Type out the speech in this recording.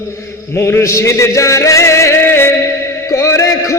মুর্শিদ যারে করে।